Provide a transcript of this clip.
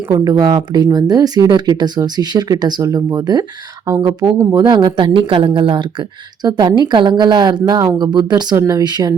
கொண்டு வா அப்படின்னு வந்து சீடர்கிட்ட சிஷ்யர்கிட்ட சொல்லும்போது அவங்க போகும்போது அங்கே தண்ணி கலங்கலாக இருக்குது. ஸோ தண்ணி கலங்கலாக இருந்தால் அவங்க புத்தர் சொன்ன விஷயம்.